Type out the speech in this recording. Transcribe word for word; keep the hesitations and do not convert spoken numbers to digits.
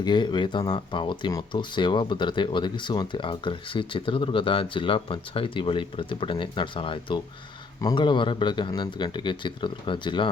ವೇತನ ಪಾವತಿ ಮತ್ತು ಸೇವಾ ಭದ್ರತೆ ಒದಗಿಸುವಂತೆ ಆಗ್ರಹಿಸಿ ಚಿತ್ರದುರ್ಗದ ಜಿಲ್ಲಾ ಪಂಚಾಯಿತಿ ಬಳಿ ಪ್ರತಿಭಟನೆ ನಡೆಸಲಾಯಿತು. ಮಂಗಳವಾರ ಬೆಳಗ್ಗೆ ಹನ್ನೊಂದು ಗಂಟೆಗೆ ಚಿತ್ರದುರ್ಗ ಜಿಲ್ಲಾ.